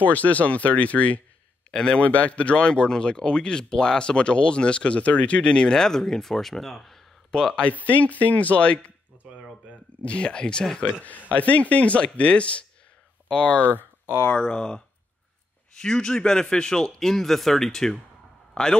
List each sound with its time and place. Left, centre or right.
0.0 s speech: left
1.7 s speech: left
2.0 s speech: left; by 7.0 s centre
7.2 s speech: centre
7.5 s speech: left
10.9 s a man's voice: left
13.7 s a sound: right
14.5 s a man's voice: left